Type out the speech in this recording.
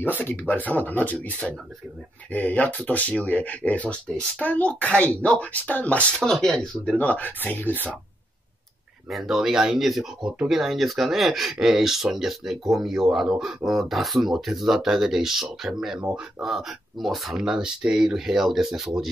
岩崎ビバリさんは71歳なんですけどね。8つ年上、そして下の階の真下の部屋に住んでるのが関口さん。面倒見がいいんですよ。ほっとけないんですかね。一緒にですね、ゴミを出すのを手伝ってあげて、一生懸命もう散乱している部屋をですね、掃除。